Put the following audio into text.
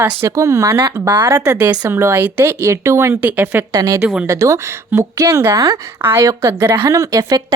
మన భారతదేశంలో అయితే ఎటువంటి ఎఫెక్ట్ అనేది ఉండదు. ముఖ్యంగా ఆ యొక్క గ్రహణం ఎఫెక్ట్.